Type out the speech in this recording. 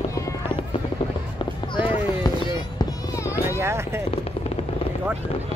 Đây, đây. Đây giá. Godt.